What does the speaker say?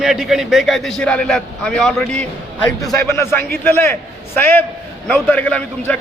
या ठिकाणी बेकायदेशीर आलेले आहेत. आम्ही ऑलरेडी आयुक्त साहेबांना सांगितलेलं आहे, साहेब, 9 तारखेला आम्ही तुमच्या.